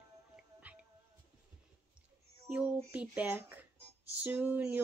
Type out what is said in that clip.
You'll be back. Soon.